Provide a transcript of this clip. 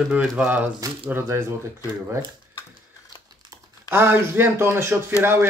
Były dwa rodzaje złotych kryjówek. A, już wiem, to one się otwierały.